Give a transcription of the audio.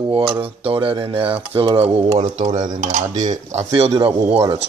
Water, throw that in there, fill it up with water, throw that in there. I filled it up with water.